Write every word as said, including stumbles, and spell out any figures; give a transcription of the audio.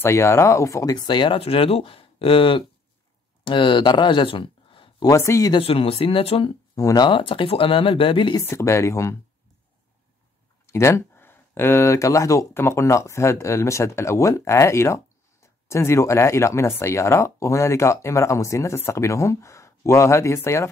سيارة، وفوق ديك السيارة توجد آه، آه، دراجة، وسيدة مسنة هنا تقف أمام الباب لاستقبالهم. إذن آه، كنلاحظوا كما قلنا في هذا المشهد الأول عائلة، تنزل العائلة من السيارة وهنالك امرأة مسنة تستقبلهم، وهذه السيارة.